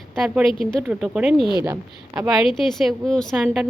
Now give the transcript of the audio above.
তারপরে কিন্তু টোটো করে নিয়ে এলাম। আর বাড়িতে এসে স্নান টান।